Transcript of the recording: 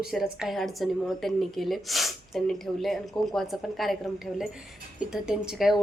उशिराच काही अडचणीमुळे त्यांनी केले, त्यांनी ठेवले आणि कुंकवाचा पण कार्यक्रम ठेवले. इथं त्यांची काय.